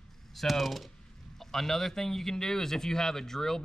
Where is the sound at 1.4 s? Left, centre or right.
Centre.